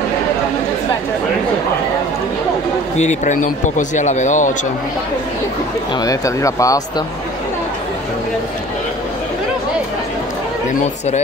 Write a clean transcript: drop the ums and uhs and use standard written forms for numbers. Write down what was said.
Qui riprendo un po' così alla veloce. Vedete lì la pasta, le mozzarella.